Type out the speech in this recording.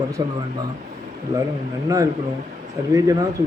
குறை சொல்ல வேண்டாம். எல்லோரும் நன்னா இருக்கணும். சர்வேஜனா.